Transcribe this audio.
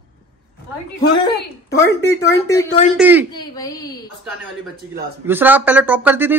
20 20 20 20। First आने वाली बच्ची क्लास में। यूसरा, आप पहले टॉप करती थी।